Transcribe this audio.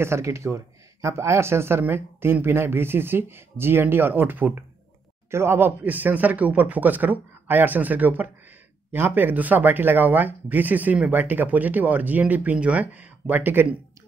Circuit की ओर। यहाँ पे IR sensor में 3 पिन है, VCC, GND और आउटपुट। चलो अब आप इस सेंसर के ऊपर फोकस करो, IR sensor के ऊपर। यहाँ पे एक दूसरा बैटरी लगा हुआ है, VCC में बैटरी का पॉजिटिव और GND pin जो है बैटरी के।